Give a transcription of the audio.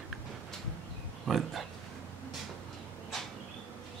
But